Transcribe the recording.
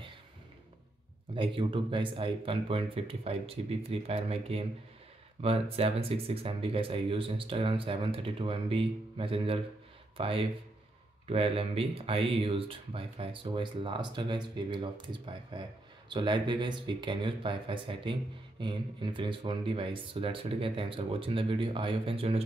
Like YouTube guys, I 1.55 GB, Free Fire my game 1766 MB guys I use, Instagram 732 MB, Messenger 512 MB I used Wi-Fi. So guys, last guys we will off this Wi-Fi. So like that guys, we can use Wi-Fi setting in Infinix phone device. So that's it guys, thanks for watching the video. I hope you enjoyed.